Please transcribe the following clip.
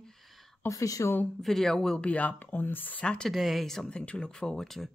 Official video will be up on Saturday, something to look forward to.